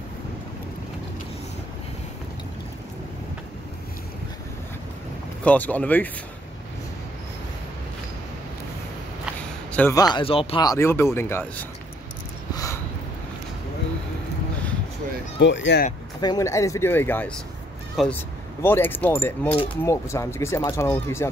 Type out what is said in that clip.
Of course, got on the roof. So that is all part of the other building, guys. But yeah, I think I'm going to end this video here, guys, because we've already explored it multiple times. You can see it on my channel, you see it on